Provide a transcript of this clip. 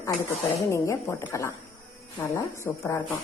அதுக்கு பிறகு நீங்கள் போட்டுக்கலாம். நல்லா சூப்பராக இருக்கும்.